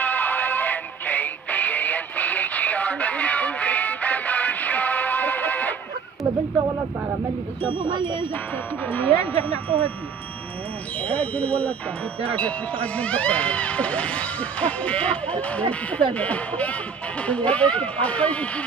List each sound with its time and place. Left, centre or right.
0.0 s music: left
8.8 s speech: left
11.0 s speech: left